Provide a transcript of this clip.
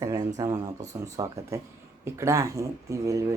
सगळ्यांचं मनापासून स्वागत आहे. इकडं आहे ती वेलवेट.